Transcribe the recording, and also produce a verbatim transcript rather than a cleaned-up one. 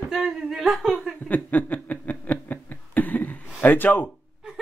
Putain, j'ai des larmes. Allez, ciao.